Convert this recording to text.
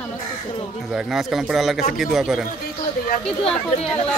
যাক, নামাজ কালাম পড়ে আল্লাহর কাছে কি দোয়া করেন? কি দোয়া করি আল্লাহ।